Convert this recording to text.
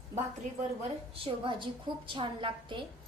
भाकरी बरोबर शेवभाजी खूप छान लागते.